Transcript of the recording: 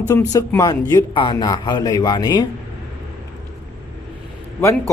ၸုမ်းသိုၵ်းမၢၼ်ႈယိုတ်းဢႃႇၼႃႇႁႂ်ႈလႆႈဝႃႈၼႆ။ ဝၼ်းၵွၼ်ႇ